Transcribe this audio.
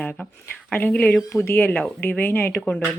അല്ലെങ്കിൽ ഒരു പുതിയ ലവ് ഡിവൈനായിട്ട് കൊണ്ടുവരുന്ന.